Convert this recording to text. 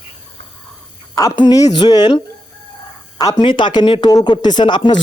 আপনি জুয়েল, আপনি তাকে নিয়ে ট্রোল করতেছেন, আপনার।